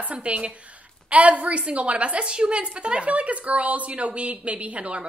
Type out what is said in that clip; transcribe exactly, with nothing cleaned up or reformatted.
Something every single one of us as humans, but then I feel Yeah. like as girls, you know, we maybe handle our